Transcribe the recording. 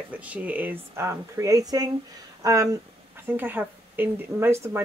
That she is creating. I think I have in most of my